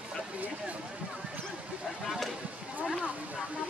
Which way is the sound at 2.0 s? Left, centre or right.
Centre.